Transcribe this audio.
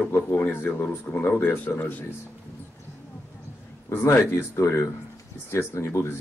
Плохого не сделала русскому народу, я останусь здесь. Вы знаете историю, естественно, не буду.